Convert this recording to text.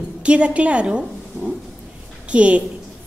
Queda claro, ¿no?, que